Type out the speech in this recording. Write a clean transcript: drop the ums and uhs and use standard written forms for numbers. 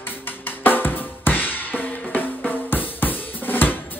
(no speech)